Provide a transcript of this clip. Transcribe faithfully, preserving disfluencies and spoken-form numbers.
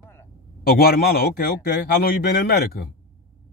Oh, Guatemala. Okay, okay. How long you been in America?